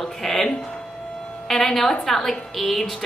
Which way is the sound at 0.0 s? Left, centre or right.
Centre.